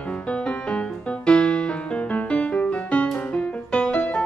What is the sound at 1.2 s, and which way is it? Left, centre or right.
Music, centre.